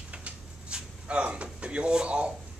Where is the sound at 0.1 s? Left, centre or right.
Right.